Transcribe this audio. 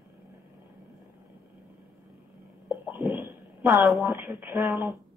I want your channel.